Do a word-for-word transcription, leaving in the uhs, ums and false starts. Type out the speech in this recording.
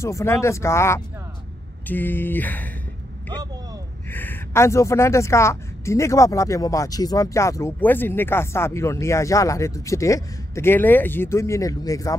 ဆိုဖနန်ဒက်စ်ကဒီ အန်ဇိုဖနန်ဒက်စ်ကဒီနေ့ကမ္ဘာဖလားပြိုင်ပွဲမှာခြေစွမ်းပြသလိုပွဲစဉ်နှစ်ကစပြီးတော့နေရာရလာတဲ့သူဖြစ်တယ်။တကယ်လဲအရည်အသွေးမြင့်တဲ့လူငယ်ကစား